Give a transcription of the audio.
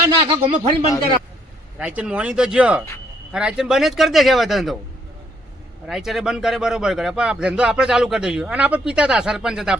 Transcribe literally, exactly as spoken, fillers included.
ના, આખા ગામમાં ફરી બંધ કરે. રાયચંદ મોની તો જ્યો, રાયચંદ બંધ જ કરી દે છે હવે ધંધો. રાયચરે બંધ કરે, બરોબર કરે, પણ આ ધંધો આપણે ચાલુ કરી દઈશું. અને આપણે પિતા હતા, સરપંચ હતા.